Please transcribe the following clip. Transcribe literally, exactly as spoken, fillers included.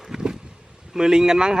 มือลิงกันมั้งครับ